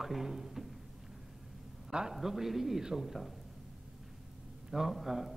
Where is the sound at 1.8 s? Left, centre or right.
Centre.